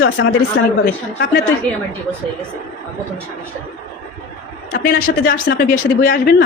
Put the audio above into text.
আছে আমাদের ইসলামিক ভাবে। আপনার তো আগে আমার ডিভোর্স হয়ে গেছে আমার প্রথম স্বামীর সাথে। আপনি এনার সাথে যে আসছেন, আপনি বিয়ের সাথে বইয়ে আসবেন না?